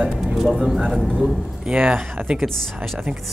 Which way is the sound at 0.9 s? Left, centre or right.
Centre.